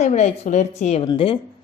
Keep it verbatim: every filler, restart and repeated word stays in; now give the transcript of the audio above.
மாதவிடாய் சுழற்சியை வந்து.